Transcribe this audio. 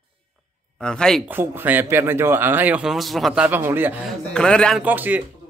Ang hai khuk haya pernai jo, ang hai hom su ta ba holiya. Khna de an kok si.